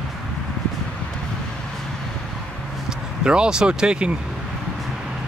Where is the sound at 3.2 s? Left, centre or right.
Centre.